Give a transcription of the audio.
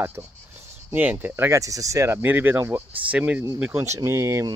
Niente, ragazzi, stasera mi rivedo, se mi